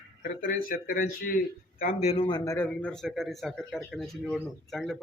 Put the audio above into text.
खरं तर शेतकऱ्यांची कामधेनू मानणाऱ्या विघ्नहर सहकारी साखर कारखान्याची निवडणूक चांगल्या.